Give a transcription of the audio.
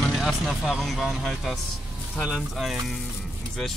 Meine ersten Erfahrungen waren halt, dass Thailand ein sehr